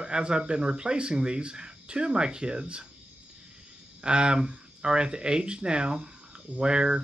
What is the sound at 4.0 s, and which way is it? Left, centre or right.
Speech, right.